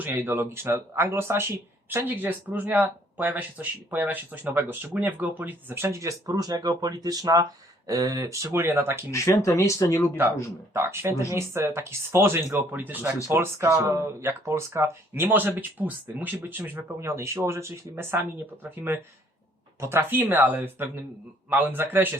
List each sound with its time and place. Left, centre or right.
0.0 s speech: right
8.5 s speech: right
9.1 s speech: left
10.8 s speech: right
13.3 s speech: right
17.1 s speech: right